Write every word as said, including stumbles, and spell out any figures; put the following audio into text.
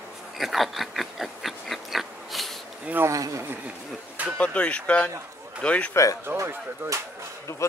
După doisprezece ani, doisprezece? doisprezece, doisprezece. După